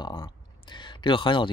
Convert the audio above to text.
啊。这个海藻。